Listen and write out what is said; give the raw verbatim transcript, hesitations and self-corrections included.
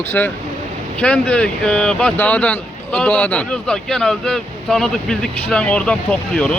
Yoksa Kendi e, bahçemiz, Dağdan, doğadan. Topluyoruz da genelde tanıdık bildik kişilerin oradan topluyoruz.